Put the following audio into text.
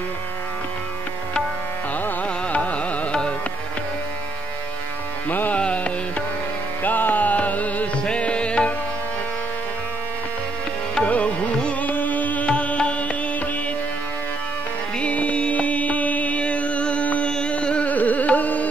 Ma ka se.